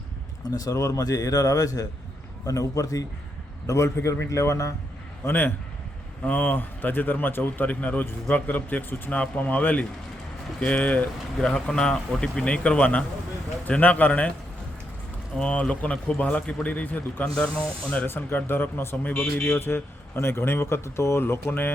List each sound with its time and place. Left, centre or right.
0.5 s speech: left
2.5 s a man's voice: left
5.2 s speech: left
7.7 s a man's voice: left
11.3 s a man's voice: centre
15.4 s a man's voice: left
19.1 s speech: centre
19.5 s a man's voice: left